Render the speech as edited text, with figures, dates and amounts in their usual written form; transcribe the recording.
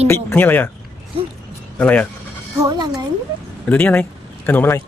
เฮ้ยอันนี้อะไรอ่ะ อะไรอ่ะ โหอย่างนั้น ดูนี่อะไร ขนมอะไร